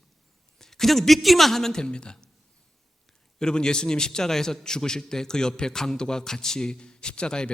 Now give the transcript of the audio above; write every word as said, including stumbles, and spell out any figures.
그냥 믿기만 하면 됩니다. 여러분, 예수님 십자가에서 죽으실 때 그 옆에 강도가 같이 십자가에